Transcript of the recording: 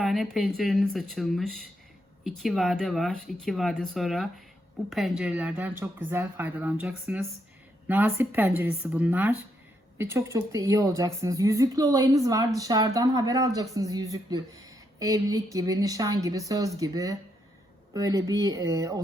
Tane pencereniz açılmış. İki vade var. İki vade sonra bu pencerelerden çok güzel faydalanacaksınız. Nasip penceresi bunlar. Ve çok çok da iyi olacaksınız. Yüzüklü olayınız var. Dışarıdan haber alacaksınız yüzüklü. Evlilik gibi, nişan gibi, söz gibi. Böyle bir